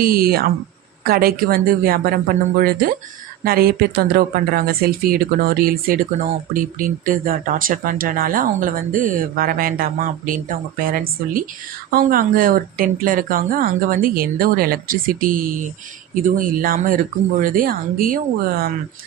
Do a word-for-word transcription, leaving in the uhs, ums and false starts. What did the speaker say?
கடைக்கு வந்து வியாபாரம் பண்ணும் பொழுது நிறைய பேர் தொந்தரவு பண்ணுறாங்க. செல்ஃபி எடுக்கணும், ரீல்ஸ் எடுக்கணும், அப்படி இப்படின்ட்டு இதை டார்ச்சர் பண்ணுறனால அவங்கள வந்து வர வேண்டாமா அப்படின்ட்டு அவங்க பேரண்ட்ஸ் சொல்லி அவங்க அங்கே ஒரு டென்ட்டில் இருக்காங்க. அங்கே வந்து எந்த ஒரு எலக்ட்ரிசிட்டி இதுவும் இல்லாமல் இருக்கும் பொழுதே அங்கேயும்.